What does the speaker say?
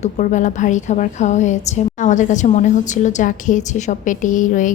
দুপুরবেলা ভারী খাবার খাওয়া হয়েছে। আমাদের কাছে মনে হচ্ছিল যা খেয়েছি সব পেটেই রয়ে।